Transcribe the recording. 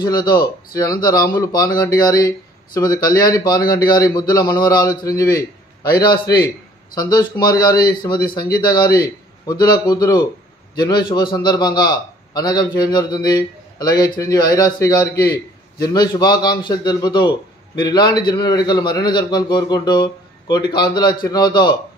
శ్రీ అనంత రాములు పానుగంటి గారి, శ్రీమతి కళ్యాణి పానుగంటి గారి ముద్దుల మనవరాలు చిరంజీవి ఐరాశ్రీ సంతోష్ కుమార్ గారి, శ్రీమతి సంగీత గారి ముద్దుల కూతురు జన్మ శుభ సందర్భంగా అనగం చేయడం జరుగుతుంది. అలాగే చిరంజీవి ఐరాశ్రీ గారికి జన్మ శుభాకాంక్షలు తెలుపుతూ మీరు ఇలాంటి జన్మ వేడుకలు మరెన్నో జరుపుకోవాలని కోరుకుంటూ కోటి కాంతుల చిరునవ్వుతో.